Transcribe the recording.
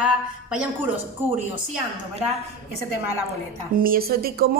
Vayan curioseando, ¿verdad? Ese tema de la boleta. Miosotis, ¿cómo?